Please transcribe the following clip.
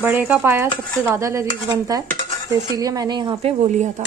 बड़े का पाया सबसे ज़्यादा लजीज बनता है, तो इसीलिए मैंने यहाँ पे वो लिया था।